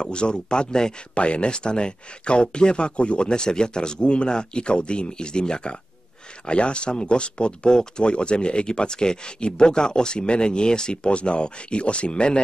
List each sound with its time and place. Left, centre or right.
0.0 s speech: left
1.1 s speech: left
11.1 s speech: left